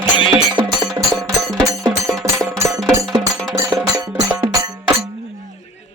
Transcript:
झालेली आहे.